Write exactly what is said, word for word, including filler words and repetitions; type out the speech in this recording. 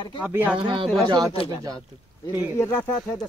अभी आते हैं, हाँ, वो जाते पे जाते। ये रथ है।